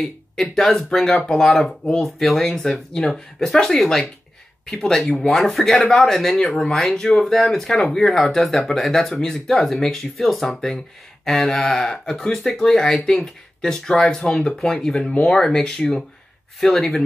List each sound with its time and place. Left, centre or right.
0.0 s speech: centre
15.0 s speech: left
15.3 s speech: centre